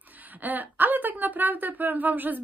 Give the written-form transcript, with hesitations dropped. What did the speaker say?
Ale tak naprawdę powiem Wam, że